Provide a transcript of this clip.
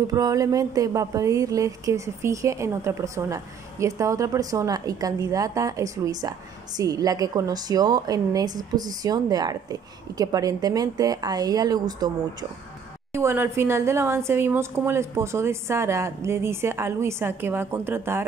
Muy probablemente va a pedirles que se fije en otra persona, y esta otra persona y candidata es Luisa, sí, la que conoció en esa exposición de arte y que aparentemente a ella le gustó mucho. Y bueno, al final del avance vimos como el esposo de Sara le dice a Luisa que va a contratar.